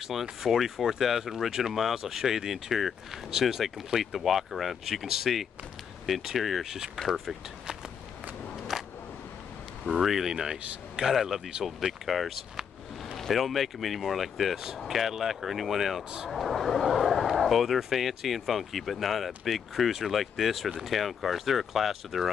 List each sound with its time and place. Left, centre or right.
0.1 s speech: centre
8.7 s single-lens reflex camera: centre
9.9 s speech: centre
16.0 s speech: centre
16.3 s speech: centre